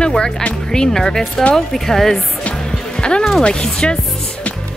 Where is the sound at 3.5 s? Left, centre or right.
Centre.